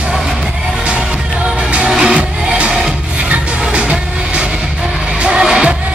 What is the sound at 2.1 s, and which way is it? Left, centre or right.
Music, right.